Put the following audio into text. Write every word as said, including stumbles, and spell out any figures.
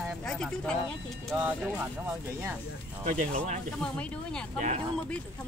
Để cho chú Thành nha chị. Cho chú Thành cảm ơn chị nha. Coi chừng lũ á chị. Cảm ơn mấy đứa nha, có mấy đứa mới biết được thông.